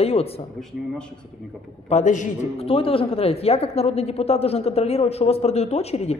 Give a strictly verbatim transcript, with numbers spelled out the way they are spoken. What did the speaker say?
Вы же не у наших сотрудников покупаете. Вы у- Подождите, кто это должен контролировать? Я как народный депутат должен контролировать, что у вас продают очереди?